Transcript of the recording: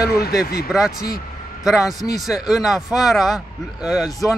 De vibrații transmise în afara zonei.